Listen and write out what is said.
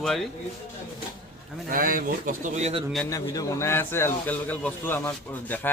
বোৱাৰী। তাই বহুত কষ্ট কৰি আছে, ধুনীয়া ধুনীয়া ভিডিঅ' বনাই আছে, লোকেল লোকেল বস্তু আমাক দেখাই।